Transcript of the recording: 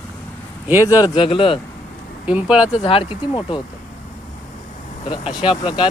हे जर जगलं, पिंपळाचं झाड किती मोठं होतं. तर अशा प्रकारे.